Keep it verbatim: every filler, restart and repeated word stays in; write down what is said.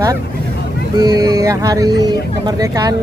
Di hari kemerdekaan.